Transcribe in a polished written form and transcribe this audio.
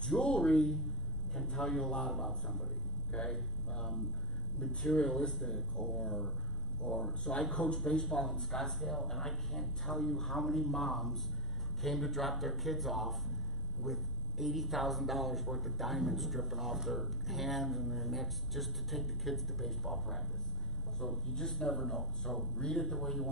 Jewelry can tell you a lot about somebody, okay? Materialistic or so I coach baseball in Scottsdale, and I can't tell you how many moms came to drop their kids off with $80,000 worth of diamonds dripping off their hands and their necks just to take the kids to baseball practice. So you just never know. So read it the way you want.